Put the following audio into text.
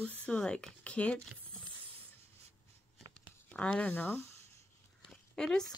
Also like kids. I don't know. It is.